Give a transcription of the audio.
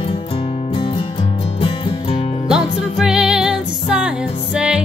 Lonesome friends, the science say.